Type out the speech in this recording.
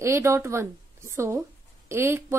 A dot 1. So A equal